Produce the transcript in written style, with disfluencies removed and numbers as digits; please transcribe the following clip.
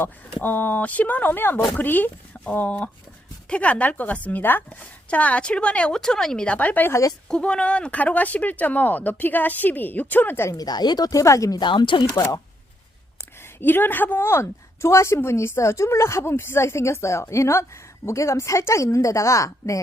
심어 놓으면 뭐 그리 태가 안 날 것 같습니다. 자, 7번에 5,000원입니다. 빨리빨리 가겠습니다. 9번은 가로가 11.5, 높이가 12, 6,000원짜리입니다. 얘도 대박입니다. 엄청 이뻐요. 이런 화분 좋아하신 분이 있어요. 주물럭 화분 비슷하게 생겼어요. 얘는 무게감 살짝 있는데다가 네.